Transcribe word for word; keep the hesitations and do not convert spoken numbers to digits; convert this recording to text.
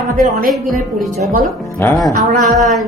আমাদের অনেক দিনের পরিচয়, বলো। হ্যাঁ। আমরা।